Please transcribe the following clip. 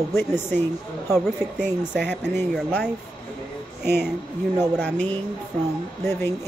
Witnessing horrific things that happen in your life, and you know what I mean from living.